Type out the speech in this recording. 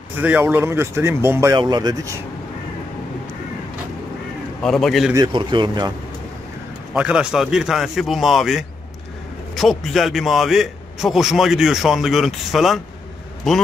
Size yavrularımı göstereyim. Bomba yavrular dedik. Araba gelir diye korkuyorum ya. Arkadaşlar bir tanesi bu mavi. Çok güzel bir mavi. Çok hoşuma gidiyor şu anda görüntüsü falan. Bunu